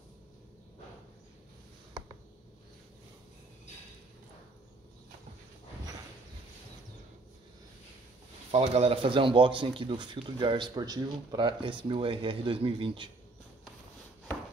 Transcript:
Fala galera, fazer um unboxing aqui do filtro de ar esportivo para S1000RR 2020.